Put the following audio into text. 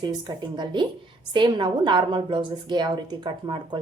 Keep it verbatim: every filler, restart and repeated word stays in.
Sleeves ಕಟ್ಟಿಂಗಲ್ಲಿ same ನಾವು normal ಬ್ಲೌಸಸ್ಗೆ ಯಾವ ರೀತಿ ಕಟ್ ಮಾಡ್ಕೊಳ್ತೀವಿ.